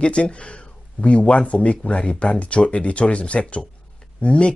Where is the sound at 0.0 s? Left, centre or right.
Left.